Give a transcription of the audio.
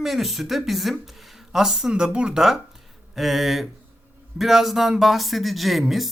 Menüsü de bizim aslında burada birazdan bahsedeceğimiz.